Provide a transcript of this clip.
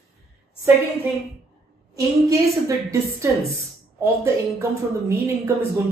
Second thing, in case the distance of the income from the mean income is going